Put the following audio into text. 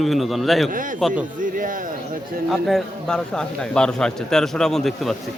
বিভিন্ন ধরনের। যাই হোক, কত? আপনার 1280 টাকা। 1280, 1300 টাকা মতো দেখতে পাচ্ছি।